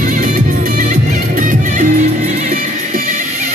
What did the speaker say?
(no speech)